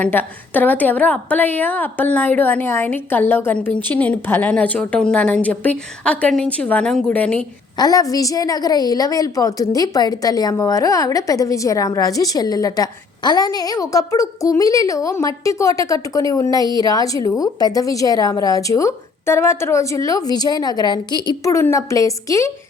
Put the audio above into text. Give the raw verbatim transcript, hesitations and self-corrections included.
అంట. తర్వాత ఎవరో అప్పలయ్య అప్పలనాయుడు అని ఆయన కల్లో కనిపించి నేను ఫలానా చోట ఉన్నానని చెప్పి అక్కడి నుంచి వనంగుడని అలా విజయనగర ఇలవేల్పోతుంది పైడితల్లి అమ్మవారు. ఆవిడ పెద విజయరామరాజు చెల్లెలట. అలానే ఒకప్పుడు కుమిలిలో మట్టి కోట కట్టుకొని ఉన్న ఈ రాజులు పెద్ద విజయరామరాజు తర్వాత రోజుల్లో విజయనగరానికి ఇప్పుడున్న ప్లేస్కి.